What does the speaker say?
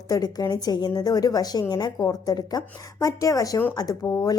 കോർത്തെടുക്കുകയാണ് ചെയ്യുന്നത്. ഒരു വശം ഇങ്ങനെ കോർത്തെടുക്കുക, മറ്റേ വശവും അതുപോലെ.